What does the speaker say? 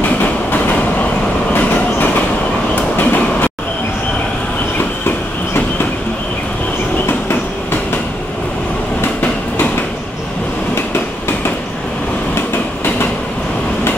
(no speech)